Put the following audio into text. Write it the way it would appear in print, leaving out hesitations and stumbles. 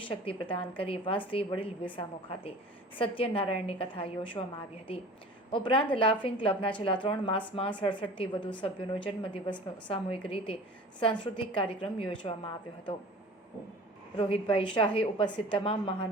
શક્તિ પ્રદાન કરી વાસ્તી વડીલ વિસામો ખાતે સત્યનારાયણની કથા યોજવામાં આવી હતી. ઉપરાંત લાફિંગ ક્લબના છેલ્લા 3 માસમાં 67થી વધુ સભ્યોનો જન્મદિવસનો સામૂહિક રીતે સાંસ્કૃતિક કાર્યક્રમ યોજવામાં આવ્યો હતો. રોહિતભાઈ શાહે ઉપસ્થિત તમામ મહાન